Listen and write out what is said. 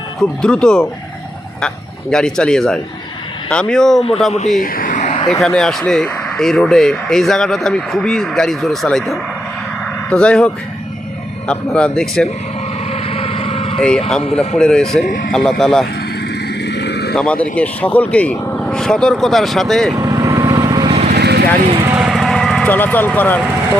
খুব দ্রুত গাড়ি চালিয়ে যায়। আমিও মোটামুটি এখানে আসলে এই রোডে, এই জায়গাটাতে আমি খুবই গাড়ি জোরে চালাইতাম। তো যাই হোক, আপনারা দেখছেন এই আমগুলো পড়ে রয়েছে। আল্লাহ তাআলা আমাদেরকে সকলকেই সতর্কতার সাথে গাড়ি চলাচল করার।